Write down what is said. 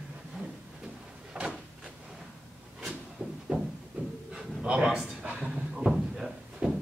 Almost. Yeah.